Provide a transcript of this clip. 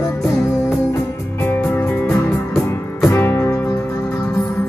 Day.